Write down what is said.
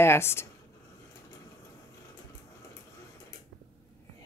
Fast.